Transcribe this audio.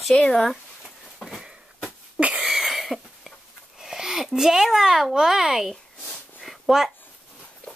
Jayla. Jayla, why? What?